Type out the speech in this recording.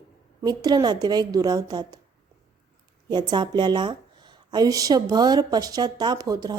मित्र नातेवाईक दुरावतात. याचा आपल्याला आयुष्यभर पश्चाताप होत राहतो.